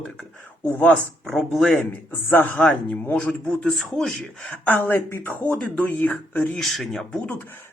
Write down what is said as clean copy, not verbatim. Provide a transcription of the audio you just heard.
У вас проблеми загальні можуть бути схожі, але підходи до їх рішення будуть.